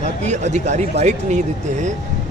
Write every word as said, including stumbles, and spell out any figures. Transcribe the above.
कि अधिकारी बाइट नहीं देते हैं।